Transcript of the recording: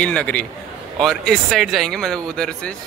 नील नगरी। और इस साइड जाएंगे, मतलब उधर से।